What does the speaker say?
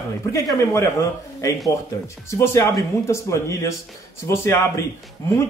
RAM. E por que que a memória RAM é importante? Se você abre muitas planilhas, se você abre